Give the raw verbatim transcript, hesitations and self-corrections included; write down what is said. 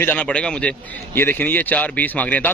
जाना पड़ेगा मुझे। ये देखें, ये चार बीस मांग रहे हैं।